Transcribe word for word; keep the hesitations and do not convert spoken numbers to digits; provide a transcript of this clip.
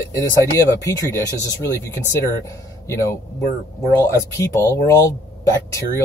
This idea of a petri dish is just really, if you consider, you know, we're, we're all, as people, we're all bacterial.